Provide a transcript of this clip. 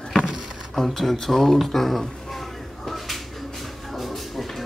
I'm 10 toes down.